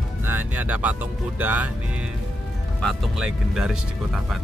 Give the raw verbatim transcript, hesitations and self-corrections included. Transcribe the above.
Nah, ini ada patung kuda, ini patung legendaris di Kota Batu.